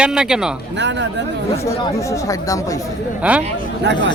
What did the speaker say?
দেন না কেন? 260 দাম পাইছে। হ্যাঁ।